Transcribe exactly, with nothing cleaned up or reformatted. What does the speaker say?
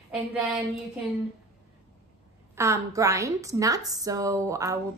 And then you can um, grind nuts. So I will